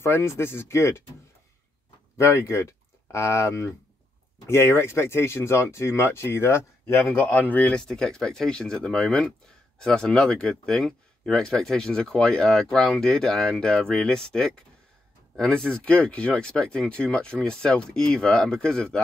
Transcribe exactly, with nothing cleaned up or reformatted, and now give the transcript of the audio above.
Friends, this is good. Very good. Um, yeah, your expectations aren't too much either. You haven't got unrealistic expectations at the moment. So that's another good thing. Your expectations are quite uh, grounded and uh, realistic. And this is good because you're not expecting too much from yourself either. And because of that,